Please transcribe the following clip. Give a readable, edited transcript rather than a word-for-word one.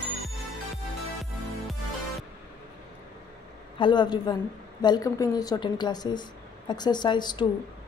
Hello everyone, welcome to English Shorthand classes. Exercise 2.